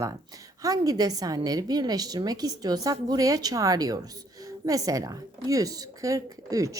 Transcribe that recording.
Hangi desenleri birleştirmek istiyorsak buraya çağırıyoruz. Mesela 143.